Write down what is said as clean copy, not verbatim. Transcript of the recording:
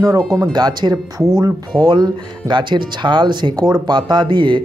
রকম গাছের ফুল, ফল, গাছের ছাল, শিকড়, পাতা দিয়ে।